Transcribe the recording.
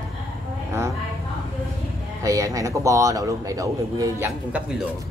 Đó. Thì cái này nó có bo đầu luôn đầy đủ, được dẫn cung cấp vi lượng.